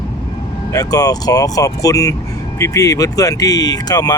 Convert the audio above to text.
แล้วก็ขอขอบคุณพี่ๆเพื่อนๆที่เข้ามา